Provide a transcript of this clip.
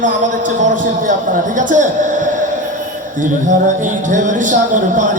আমাদের চেয়ে বড় শিল্পী আপনারা, ঠিক আছে? তীরহারা এই ঢেউয়ের সাগর পাড়ি।